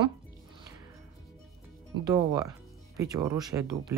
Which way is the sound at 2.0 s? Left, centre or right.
Centre.